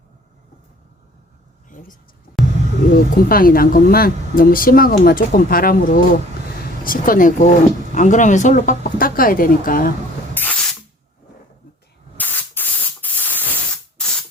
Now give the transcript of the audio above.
요 곰팡이 난 것만, 너무 심한 것만 조금 바람으로 씻어내고, 안 그러면 솔로 빡빡 닦아야 되니까.